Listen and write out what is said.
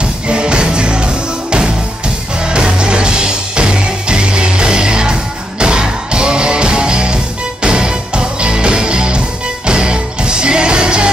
Yeah, you do. But I just can't figure it out. I'm not over you. Yeah, I just